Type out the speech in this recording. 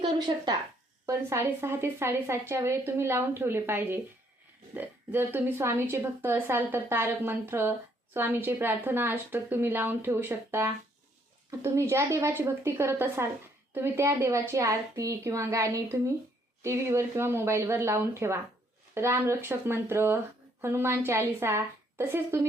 करू शकता, पण 6:30 ते 7:30च्या वेळेत तुम्ही लावून ठेवले पाहिजे. जर तुम्ही स्वामीचे भक्त असाल तर तारक मंत्र, स्वामीचे प्रार्थना अष्टक तुम्ही लावून ठेवू शकता. तुम्ही ज्या देवाची भक्ती करत असाल तुम्ही त्या देवाची आरती किंवा गाणी तुम्ही टीव्हीवर किंवा मोबाईलवर लावून ठेवा. रामरक्षक मंत्र, हनुमान चालिसा, तसेच तुम्ही.